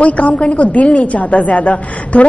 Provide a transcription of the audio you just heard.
कोई काम करने को दिल नहीं चाहता ज़्यादा, थोड़ा।